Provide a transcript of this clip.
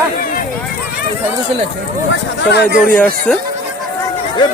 সবাই দৌড়িয়ে আসছে।